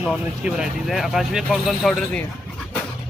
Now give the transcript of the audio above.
Non veg की varieties है। आकाश भैया कौन कौन से ऑर्डर दिए हैं?